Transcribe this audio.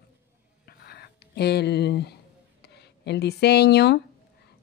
El diseño.